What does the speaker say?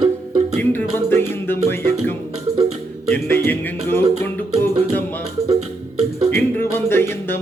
இன்று வந்த இந்த மயக்கம் என்னை எங்கெங்கோ கொண்டு போகுதம்மா. இன்று வந்த இந்த